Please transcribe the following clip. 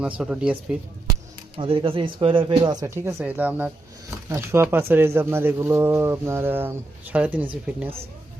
ছোটো ডিএসপির আমাদের কাছে স্কোয়ার এফেরও আছে, ঠিক আছে। এটা আপনার 5.25-এর এই যে আপনার এগুলো আপনার 3.5 ইঞ্চি ফিটনেস।